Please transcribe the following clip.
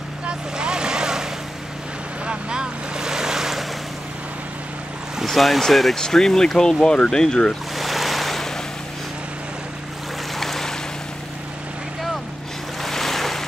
Not so bad now, but I'm numb. The sign said, extremely cold water, dangerous. Pretty cold.